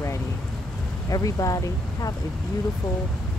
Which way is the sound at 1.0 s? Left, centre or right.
Left.